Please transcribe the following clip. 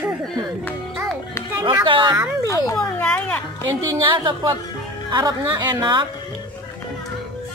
Oke. Intinya coklat Arabnya enak.